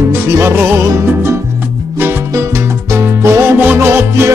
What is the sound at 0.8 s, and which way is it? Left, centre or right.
Music, right.